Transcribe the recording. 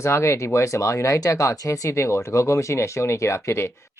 စားခဲ့တဲ့ဒီပွဲစဉ်မှာ United က Chelsea အသင်းကို1ဂိုးဂိုးမရှိနဲ့ရှုံးနိမ့်ခဲ့တာဖြစ်တယ်။